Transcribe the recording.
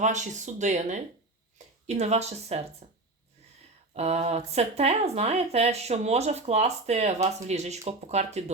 Ваші судини і на ваше серце. Це те, знаєте, що може вкласти вас в ліжечко по карті.